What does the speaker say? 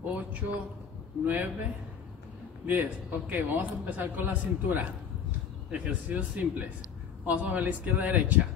8, 9, 10. Ok, vamos a empezar con la cintura. Ejercicios simples. Vamos a mover la izquierda a derecha.